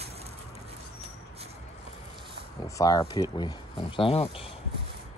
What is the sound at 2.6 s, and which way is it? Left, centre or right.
Speech, centre.